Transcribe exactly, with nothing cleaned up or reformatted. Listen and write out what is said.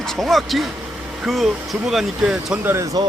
정확히 그 주무관님께 전달해서.